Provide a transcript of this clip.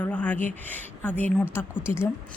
ಹಾಗೆ ಅದೇ ನೋಡ್ತಾ ಕೂತಿದ್ಲು.